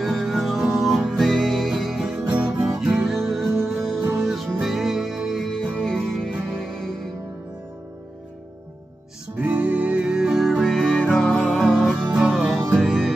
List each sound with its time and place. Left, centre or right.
0.0 s music: centre
2.3 s music: centre
9.4 s music: centre
10.6 s music: centre
12.1 s music: centre